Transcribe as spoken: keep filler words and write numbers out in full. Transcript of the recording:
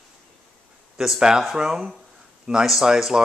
This bathroom, nice size, large.